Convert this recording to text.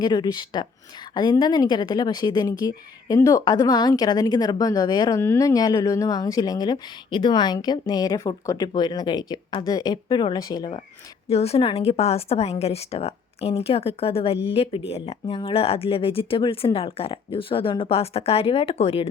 ഒരു ഇഷ്ടം. അതെന്താണെന്ന് എനിക്കറിയത്തില്ല. പക്ഷേ ഇതെനിക്ക് എന്തോ അത് വാങ്ങിക്കണം, അതെനിക്ക് നിർബന്ധമാണ്. വേറൊന്നും ഞാൻ ലുലുന്ന് വാങ്ങിച്ചില്ലെങ്കിലും ഇത് വാങ്ങിക്കും, നേരെ ഫുഡ് കോർട്ടിൽ പോയിരുന്ന് കഴിക്കും. അത് എപ്പോഴും ഉള്ള ശീലമാണ്. ജോസിനാണെങ്കിൽ പാസ്ത ഭയങ്കര ഇഷ്ടമാണ്. എനിക്കും അക്കയ്ക്കും അത് വലിയ പിടിയല്ല. ഞങ്ങൾ അതിലെ വെജിറ്റബിൾസിന്റെ ആൾക്കാരാണ്. ജ്യൂസും അതുകൊണ്ട് പാസ്ത കാര്യമായിട്ട് കോരിയിടും.